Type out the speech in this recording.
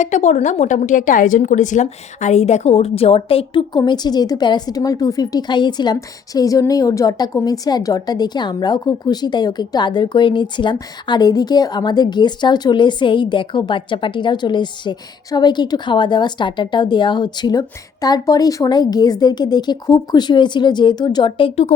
একটা বড় না, মোটামুটি একটা আয়োজন করেছিলাম। আর এই দেখো ওর জ্বরটা একটু কমেছে, যেহেতু প্যারাসিটামল 250 খাইয়েছিলাম সেই জন্যই ওর জ্বরটা কমেছে। আর জ্বরটা দেখে আমরাও খুব খুশি, তাই ওকে একটু আদর করে নিচ্ছিলাম। আর এদিকে আমাদের গেস্টরাও চলে এসেছে, এই দেখো বাচ্চা পাটিরাও চলে এসেছে, সবাইকে একটু খাওয়া দাওয়া স্টার্টারটাও দেওয়া হচ্ছিলো। তারপরেই সোনাই গেস্টদেরকে দেখে খুব খুশি হয়েছিল, যেহেতু জ্বরটা একটু।